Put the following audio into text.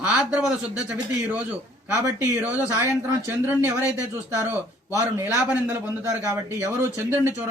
భాద్రపద శుద్ధ చవితి ఈ రోజు. కాబట్టి ఈ రోజు సాయంత్రం చంద్రుణ్ణి ఎవరైతే చూస్తారో వారు నీలాపనిందలు పొందుతారు. కాబట్టి ఎవరు చంద్రుణ్ణి చూడ.